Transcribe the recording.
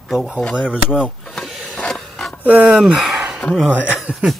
Bolt hole there as well. Right.